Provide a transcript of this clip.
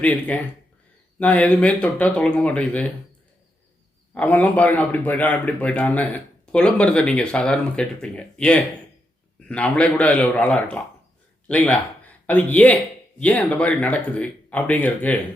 எப்படி இருக்கேன், நான் எதுவுமே தொட்டால் தொடங்க மாட்டேங்குது, அவன்லாம் பாருங்கள் அப்படி போயிட்டான் இப்படி போயிட்டான்னு புலம்புறதை நீங்கள் சாதாரணமாக கேட்டிருப்பீங்க. ஏன் நாமளே கூட அதில் ஒரு ஆளாக இருக்கலாம் இல்லைங்களா? அது ஏன் அந்த மாதிரி நடக்குது அப்படிங்கிறதுக்கு.